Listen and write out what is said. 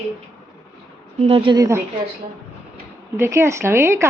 দরজা দিয়ে দাও। দেখে আসলাম। দেখে আসলাম। এই।